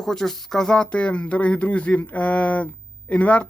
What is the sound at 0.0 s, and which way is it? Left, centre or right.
Speech, centre.